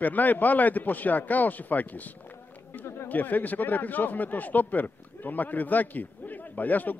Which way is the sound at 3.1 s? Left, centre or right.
Left.